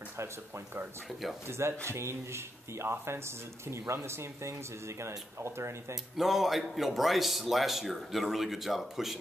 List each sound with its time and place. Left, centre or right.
1.9 s speech: right
6.1 s a man's voice: centre